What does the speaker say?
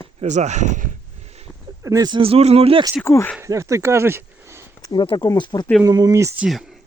За нецензурну лексику, як то кажуть, на такому спортивному місці.